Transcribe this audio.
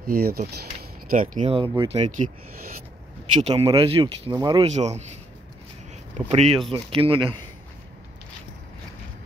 И этот. Так, мне надо будет найти, что там морозилки-то наморозило. По приезду кинули.